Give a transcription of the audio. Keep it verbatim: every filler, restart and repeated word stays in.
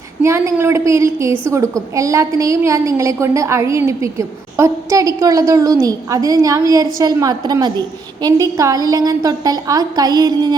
ഞാൻ നിങ്ങളുടെ പേരിൽ കേസ് കൊടുക്കും. എല്ലാത്തിനെയും ഞാൻ നിങ്ങളെക്കൊണ്ട് അഴിയെണ്ണിപ്പിക്കും. ഒറ്റയടിക്കുള്ളതൊള്ളൂ നീ. അതിന് ഞാൻ വിചാരിച്ചാൽ മാത്രം മതി. എന്റെ കാലിലെങ്ങാൻ തൊട്ടാൽ ആ കൈ അരിഞ്ഞ്.